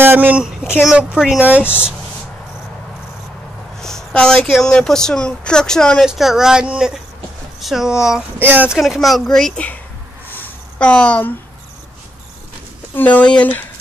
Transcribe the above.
I mean, it came out pretty nice. I like it. I'm going to put some trucks on it, start riding it. So, yeah, it's going to come out great. Million.